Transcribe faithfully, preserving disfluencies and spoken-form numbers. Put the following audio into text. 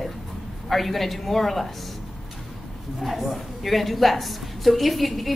Are you gonna do more or less? Less. You're gonna do less. So if you, if